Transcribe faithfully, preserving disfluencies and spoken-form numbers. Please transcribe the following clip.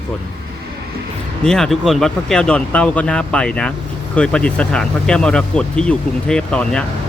คน นี่ค่ะทุกคนวัดพระแก้วดอนเต้าก็น่าไปนะ เคยประดิษฐานพระแก้วมรกตที่อยู่กรุงเทพตอนเนี้ย